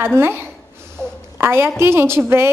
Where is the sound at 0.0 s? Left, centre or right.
Right.